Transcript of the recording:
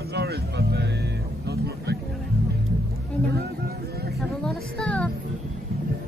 Sorry, but I don't look like I know. Have a lot of stuff.